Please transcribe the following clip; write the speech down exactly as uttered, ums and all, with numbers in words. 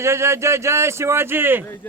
जय जय जय जय Shivaji.